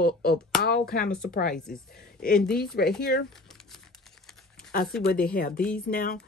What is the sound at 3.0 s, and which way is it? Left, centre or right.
Speech, left.